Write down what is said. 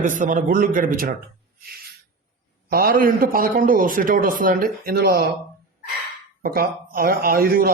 కనిపిస్తుంది, మన గుళ్ళకు కనిపించినట్టు. 6 x 11 sit-out వస్తుందండి. ఇందులో ఒక ఐదుగురు.